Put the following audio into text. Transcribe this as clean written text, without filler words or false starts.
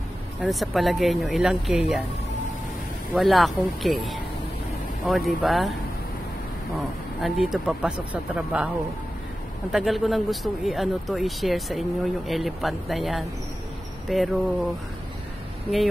Ano sa palagay nyo? Ilang K yan? Wala akong K. O, di ba? O, andito papasok sa trabaho. Ang tagal ko nang gustong i-ano to, i-share sa inyo yung elephant na yan. Pero ngayon,